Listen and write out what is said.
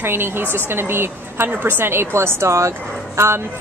Training, he's just going to be 100% A+ dog.